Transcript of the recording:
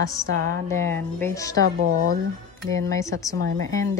Pasta, then vegetable, then may satsumaimo, and